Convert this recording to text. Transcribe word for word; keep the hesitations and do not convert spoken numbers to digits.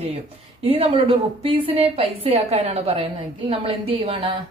ചെയ്യും. ഇനി നമ്മളോട് റുപ്പീസിനെ പൈസയാക്കാനാണ് പറയുന്നതെങ്കിൽ നമ്മൾ എന്ത് ചെയ്യുവാണ്?